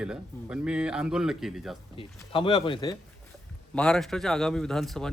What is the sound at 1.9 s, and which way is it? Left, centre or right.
Speech, centre.